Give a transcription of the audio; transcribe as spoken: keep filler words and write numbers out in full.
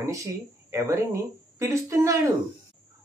మనిషి ఎవరిని పిలుస్తున్నాడు?